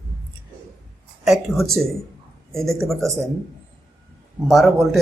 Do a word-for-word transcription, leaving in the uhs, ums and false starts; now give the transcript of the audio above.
এক হচ্ছে এই দেখতে পারতেছেন বারো ভোল্টের।